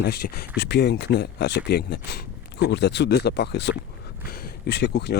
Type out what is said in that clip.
Już piękne, znaczy piękne. Kurde, cudne zapachy są. Już się kuchnia.